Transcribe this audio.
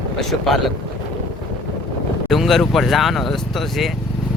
પશુપાલક. ડુંગર ઉપર જવાનો રસ્તો છે.